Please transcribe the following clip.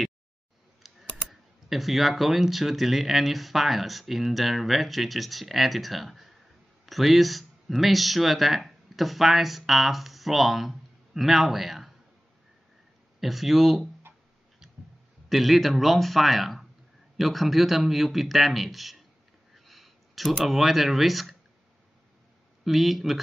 If you are going to delete any files in the Registry Editor, please make sure that the files are from malware. If you delete the wrong file, your computer will be damaged. To avoid the risk, we